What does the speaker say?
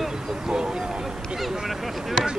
Coming across.